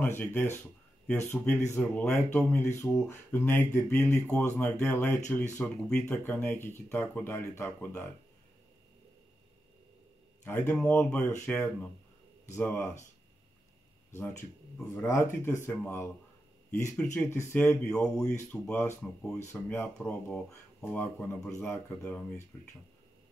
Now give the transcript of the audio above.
Gde su? Jer su bili za ruletom ili su negde bili, ko zna gde, lečili se od gubitaka nekih i tako dalje i tako dalje. Ajde molba još jednom za vas. Znači, vratite se malo, ispričajte sebi ovu istu basnu koju sam ja probao ovako na brzaka da vam ispričam.